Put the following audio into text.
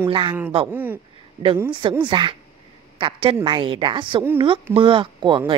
Lang bỗng đứng sững ra, cặp chân mày đã sũng nước mưa của người.